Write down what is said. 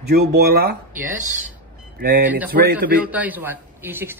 Dual boiler. Yes. And it's ready to be. Filter is what? E60.